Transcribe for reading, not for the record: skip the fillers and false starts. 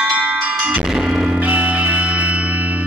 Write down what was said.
(no speech)